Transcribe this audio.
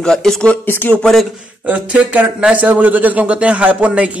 इसको इसके ऊपर एक thick keratinised cell मौजूद होता है जिसको हम कहते हैं हाइपोनाइकिया।